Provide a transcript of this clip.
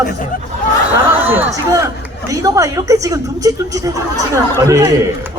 나가주세요. 나가주세요. 지금 리더가 이렇게 지금 둠칫둠칫 해주고 지금 아니.